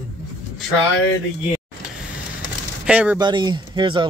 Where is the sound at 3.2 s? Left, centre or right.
Centre.